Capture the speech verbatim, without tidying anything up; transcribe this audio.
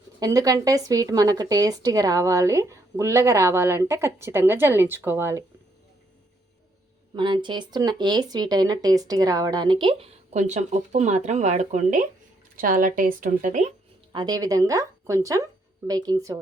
ఎందుకంటే స్వీట్ మనకు టేస్టీగా రావాలి, గుల్లగా రావాలంటే ఖచ్చితంగా జల్లించుకోవాలి. మనం చేస్తున్న ఏ స్వీట్ అయినా టేస్టీగా రావడానికి కొంచెం ఉప్పు మాత్రం వాడుకోండి, చాలా టేస్ట్ ఉంటుంది. అదేవిధంగా కొంచెం బేకింగ్ సోడా.